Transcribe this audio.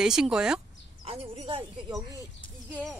내신 거예요? 아니, 우리가 이게 여기 이게.